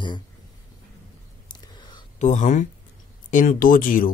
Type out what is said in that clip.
हैं। तो हम इन दो जीरो।